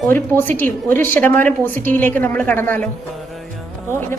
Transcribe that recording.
ഒരു പോസിറ്റീവ്, 1% പോസിറ്റീവിലേക്ക് നമ്മൾ കടന്നാലോ? അപ്പോൾ പിന്നെ.